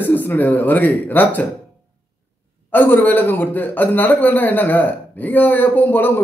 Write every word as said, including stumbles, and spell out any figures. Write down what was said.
கிறிஸ்துனுடைய வருகை, ராப்சர், அதுக்கு ஒரு விளக்கம் கொடுத்து அது நடக்கலைன்னா என்னங்க, நீங்க எப்பவும் போல உங்க